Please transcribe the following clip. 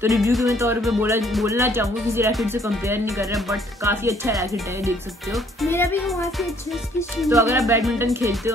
तो रिव्यू के तौर पे बोलना चाहूँगा, किसी रैकेट से कंपेयर नहीं कर रहा, बट काफ़ी अच्छा रैकेट है, देख सकते हो। मेरा भी काफी अच्छा है, इसकी तो अगर आप बैडमिंटन खेलते हो।